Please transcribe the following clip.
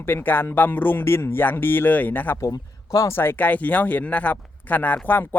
เป็นการบำรุงดินอย่างดีเลยนะครับผมคลองไส้ไก่ที่เราเห็นนะครับ ขนาดความก